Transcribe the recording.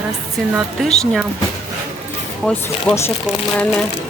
Ціна тижня. Ось в кошику в мене.